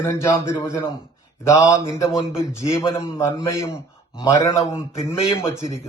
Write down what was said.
15-ാം തിരുവചനം, ഇതാ നിന്റെ മുൻപിൽ ജീവനും നന്മയും മരണവും തിന്മയും വച്ചിരിക്കുന്നു.